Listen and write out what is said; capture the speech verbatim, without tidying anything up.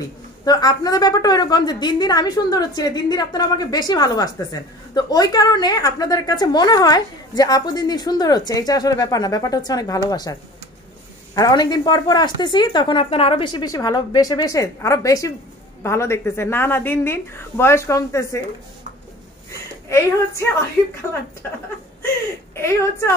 তো আপনাদের ব্যাপারটা ওইরকম যে দিন দিন আমি সুন্দর হচ্ছি না, দিন দিন আপনারা আমাকে বেশি ভালোবাসতেছেন। তো ওই কারণে আপনাদের কাছে মনে হয় যে আপু দিন দিন সুন্দর হচ্ছে। এটা আসলে ব্যাপার না, ব্যাপারটা হচ্ছে অনেক ভালোবাসার। আর অনেকদিন পর পর আসতেছি, তখন আপনারা আরো বেশি বেশি ভালো বেশি বেশি আরো বেশি ভালো দেখতেছেন। না না, দিন দিন বয়স কমতেছে। এই হচ্ছে অলিভ কালারটা, এই হচ্ছে।